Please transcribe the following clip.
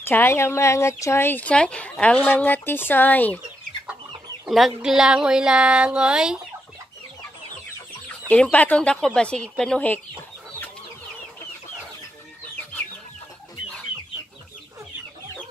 Chay ang mga choy choy, ang mga tisoy. Naglangoy-langoy. Kining patong dako ba sige panuhik.